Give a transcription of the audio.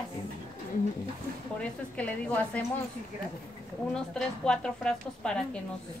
Por eso es que le digo, hacemos unos 3, 4 frascos para que nos.